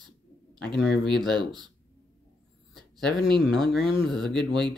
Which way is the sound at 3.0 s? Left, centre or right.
Centre.